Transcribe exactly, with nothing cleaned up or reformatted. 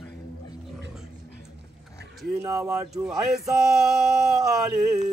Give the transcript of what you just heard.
Thina batho ha esale.